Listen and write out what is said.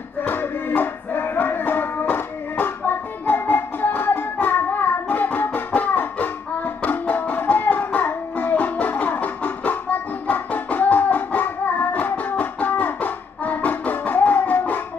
പത്തികൾ വെച്ചോരു ദാഹമെടുക്കാൻ ആർത്തിയോടെഴുന്നള്ളയ്യപ്പ. പത്തികൾ വെച്ചോരു ദാഹമെടുക്കാൻ ആർത്തിയോടെഴുന്നള്ളയ്യപ്പ.